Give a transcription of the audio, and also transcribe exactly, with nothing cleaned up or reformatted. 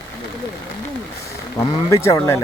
വമ്പിച്ച ഉള്ളല്ലേ.